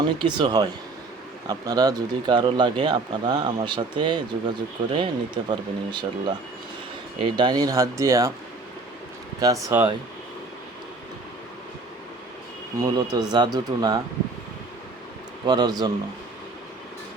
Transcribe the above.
অনেক কিছু হয়। আপনারা যদি কারো লাগে আপনারা আমার সাথে যোগাযোগ করে নিতে পারবেন ইনশাল্লাহ। এই ডাইনির হাত দিয়া কাজ হয় মূলত জাদুটুনা করার জন্য।